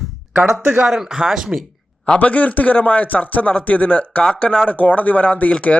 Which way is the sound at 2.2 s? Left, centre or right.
Left.